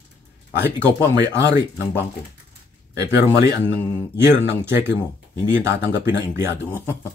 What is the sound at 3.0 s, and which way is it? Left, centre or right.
Speech, centre.